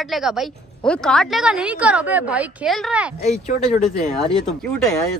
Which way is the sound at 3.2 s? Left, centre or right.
Left.